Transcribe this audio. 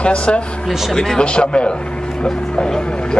כסף? לשמר. לשמר.